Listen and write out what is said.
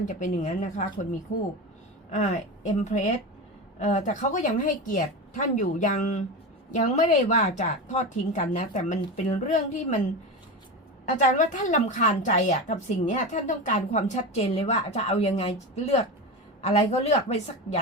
จะเป็นอย่างนั้นนะคะ คนมีคู่Empress แต่เขาก็ยังให้เกียรติท่านอยู่ยังไม่ได้ว่าจะทอดทิ้งกันนะ แต่มันเป็นเรื่องที่มัน อาจารย์ว่าท่านรำคาญใจอะกับสิ่งเนี้ย ท่านต้องการความชัดเจนเลยว่าจะเอายังไงเลือก อะไรก็เลือกไปสักอย่าง